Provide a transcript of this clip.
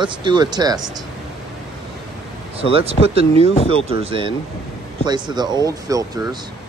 Let's do a test. So let's put the new filters in place of the old filters.